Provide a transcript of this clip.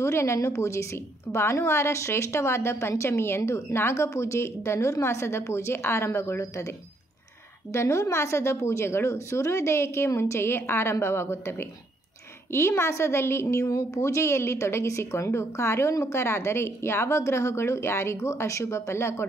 ಸೂರ್ಯನನ್ನು ಪೂಜಿಸಿ. ಭಾನುವಾರ ಶ್ರೇಷ್ಠವಾದ ಪಂಚಮಿಯಂದು ನಾಗಪೂಜೆ, ಧನುರ್ಮಾಸದ ಪೂಜೆ ಆರಂಭಗೊಳ್ಳುತ್ತದೆ. ಧನುರ್ಮಾಸದ ಪೂಜೆಗಳು ಸೂರ್ಯೋದಯಕ್ಕೆ ಮುಂಚೆಯೇ ಆರಂಭವಾಗುತ್ತವೆ. ಈ ಮಾಸದಲ್ಲಿ ನೀವು ಪೂಜೆಯಲ್ಲಿ ತೊಡಗಿಸಿಕೊಂಡು ಕಾರ್ಯೋನ್ಮುಖರಾದರೆ ಯಾವ ಗ್ರಹಗಳು ಯಾರಿಗೂ ಅಶುಭ ಫಲ.